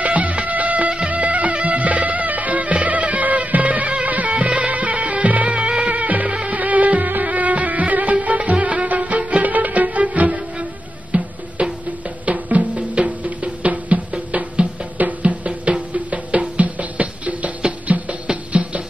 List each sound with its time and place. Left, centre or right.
0.0 s music: right
0.8 s music: right
1.1 s music: right
5.6 s music: right